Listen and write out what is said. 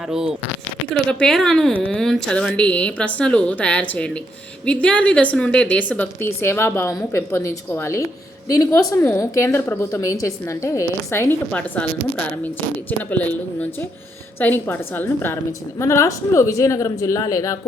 ఇక్కడ ఒక పేరాను చదవండి, ప్రశ్నలు తయారు చేయండి. విద్యార్థి దశ నుండే దేశభక్తి, సేవాభావము పెంపొందించుకోవాలి. దీనికోసము కేంద్ర ప్రభుత్వం ఏం చేసిందంటే సైనిక పాఠశాలను ప్రారంభించింది. చిన్నపిల్లల నుంచి సైనిక పాఠశాలను ప్రారంభించింది. మన రాష్ట్రంలో విజయనగరం జిల్లా లేదా